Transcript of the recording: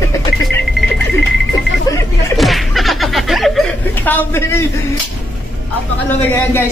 Grabe! Napakalamig. Ayan guys.